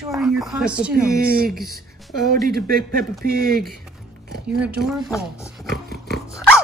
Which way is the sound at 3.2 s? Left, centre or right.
Right.